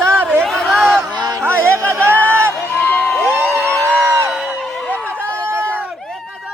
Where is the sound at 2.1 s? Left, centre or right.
Left.